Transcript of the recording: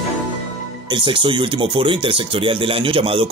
El sexto y último foro intersectorial del año, llamado